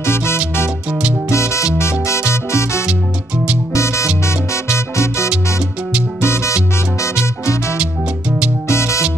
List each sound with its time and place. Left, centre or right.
0.0 s music: left
8.6 s music: left